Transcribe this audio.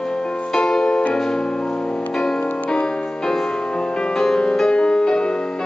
(no speech)